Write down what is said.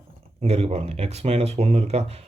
இங்கே இருக்குது பாருங்கள், எக்ஸ் மைனஸ் 1 இருக்கா?